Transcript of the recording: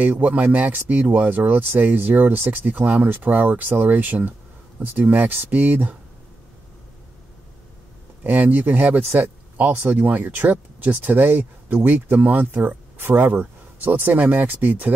What my max speed was, or let's say 0 to 60 kilometers per hour acceleration. Let's do max speed. And you can have it set also, do you want your trip just today, the week, the month, or forever? So let's say my max speed today.